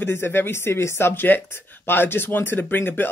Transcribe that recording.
It is a very serious subject, but I just wanted to bring a bit